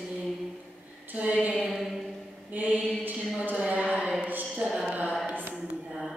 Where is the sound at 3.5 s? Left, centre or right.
Right.